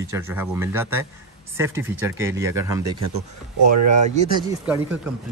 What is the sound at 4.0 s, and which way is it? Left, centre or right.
Speech, centre.